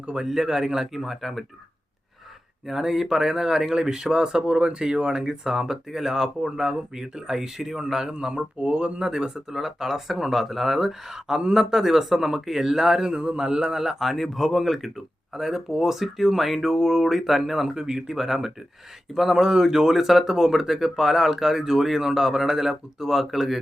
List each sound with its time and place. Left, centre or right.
0.0 s a man's voice: right
0.3 s speech: centre
1.1 s speech: centre
2.6 s speech: centre; by 9.0 s right
9.0 s a man's voice: centre
13.7 s speech: centre
17.7 s speech: centre